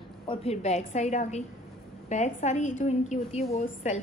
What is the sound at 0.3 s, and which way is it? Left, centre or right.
A woman's voice, left.